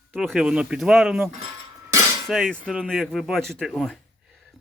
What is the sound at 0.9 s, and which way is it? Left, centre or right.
Speech, centre.